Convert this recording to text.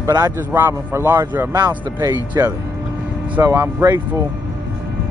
But I just rob them for larger amounts to pay each other. So I'm grateful.